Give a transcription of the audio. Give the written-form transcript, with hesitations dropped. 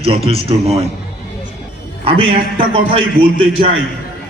যথেষ্ট নয়। আমি একটা কথাই বলতে চাই।